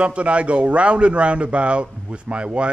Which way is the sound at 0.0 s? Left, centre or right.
Right.